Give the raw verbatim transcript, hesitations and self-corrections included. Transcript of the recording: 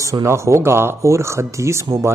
सुना होगा और हदीस मुबारक।